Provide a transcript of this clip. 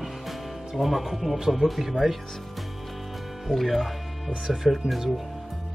Sollen wir mal gucken, ob es auch wirklich weich ist. Oh ja, das zerfällt mir so.